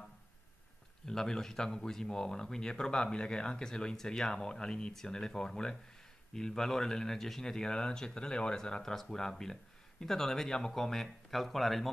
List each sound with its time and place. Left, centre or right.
1.0 s speech: centre